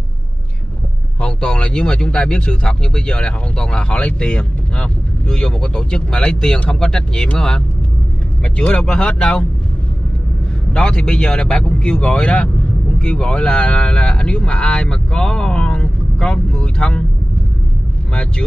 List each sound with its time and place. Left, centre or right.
1.2 s speech: centre
10.7 s speech: centre